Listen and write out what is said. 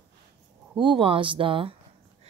Who was the